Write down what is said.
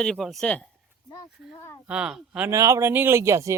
પણ છે. હા, અને આપણે નીકળી ગયા છીએ.